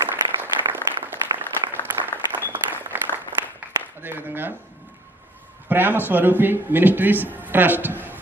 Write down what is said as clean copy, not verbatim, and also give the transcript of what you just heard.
అదేవిధంగా ప్రేమ స్వరూపి ministries trust.